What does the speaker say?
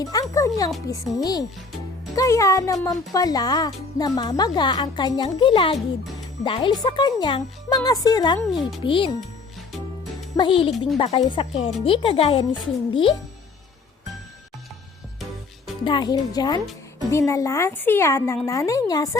Ang kanyang pisngi. Kaya naman pala namamaga ang kanyang gilagid dahil sa kanyang mga sirang ngipin. Mahilig din ba kayo sa candy kagaya ni Cindy? Dahil dyan, dinala siya ng nanay niya sa